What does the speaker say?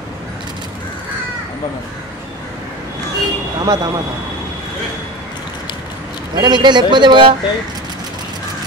थांबा थांबा थांबा. मॅडम, इकडे लेफ्टमध्ये बघा.